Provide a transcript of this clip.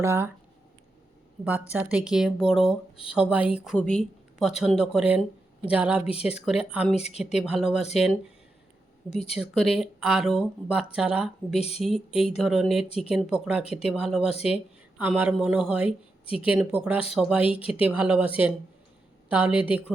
বাচ্চা থেকে বড় সবাই খুবই পছন্দ করেন, যারা বিশেষ করে আমিষ খেতে ভালোবাসেন। বিশেষ করে আরও বাচ্চারা বেশি এই ধরনের চিকেন পকোড়া খেতে ভালোবাসে। আমার মনে হয় চিকেন পকোড়া সবাই খেতে ভালোবাসেন। তাহলে দেখুন।